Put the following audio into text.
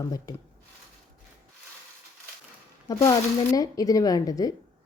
പറ്റും. അപ്പോൾ ആദ്യം തന്നെ ഇതിന് വേണ്ടത്